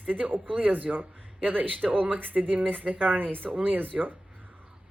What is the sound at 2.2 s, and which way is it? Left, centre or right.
Speech, right.